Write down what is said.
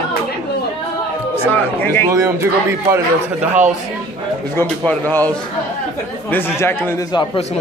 This William, you're gonna be part of the house. It's gonna be part of the house. This is Jacqueline. This is our personal.